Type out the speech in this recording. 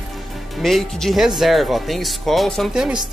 Meio que de reserva, ó. Tem Skol, só não tem.